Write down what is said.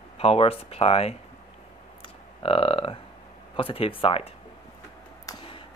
Power supply positive side.